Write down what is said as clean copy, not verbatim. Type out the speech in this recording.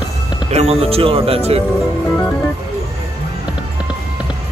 Get him on the $2 bet too.